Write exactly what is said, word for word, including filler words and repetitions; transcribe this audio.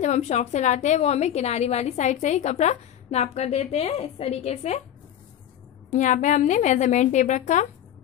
जब हम शॉप से लाते हैं वो हमें किनारी वाली साइड से ही कपड़ा नाप कर देते हैं। इस तरीके से यहाँ पे हमने मेजरमेंट टेप रखा।